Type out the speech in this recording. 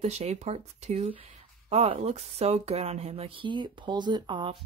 The shaved parts too. Oh, it looks so good on him. Like, he pulls it off.